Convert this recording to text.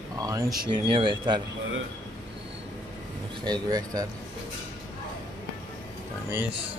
این شیرینی بهتره. آره. خیلی بهتره. تمیز.